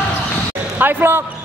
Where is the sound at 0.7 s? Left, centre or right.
Right.